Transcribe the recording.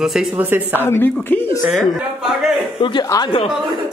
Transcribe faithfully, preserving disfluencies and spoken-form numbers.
Não sei se você sabe. Amigo, que isso? É? Apaga aí. O que? Ah, não.